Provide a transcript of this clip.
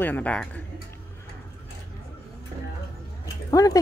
On the back. I wonder if they